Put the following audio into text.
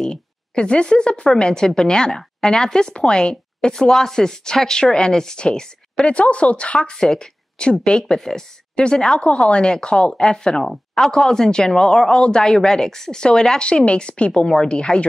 Because this is a fermented banana. And at this point, it's lost its texture and its taste. But it's also toxic to bake with this. There's an alcohol in it called ethanol. Alcohols in general are all diuretics, so it actually makes people more dehydrated.